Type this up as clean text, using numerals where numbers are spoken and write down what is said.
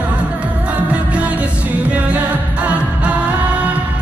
완벽하게 스며가.